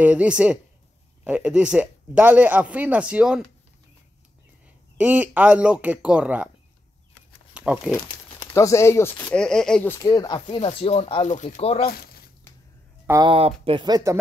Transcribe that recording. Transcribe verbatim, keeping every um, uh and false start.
Dice, eh, dice, dale afinación y a lo que corra. Ok. Entonces ellos, eh, ellos quieren afinación a lo que corra. Ah, perfectamente.